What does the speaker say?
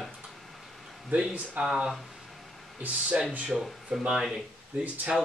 These are essential for mining. These tell